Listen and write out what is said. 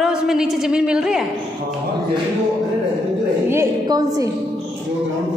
उसमें नीचे ज़मीन मिल रही है? ये कौन सी?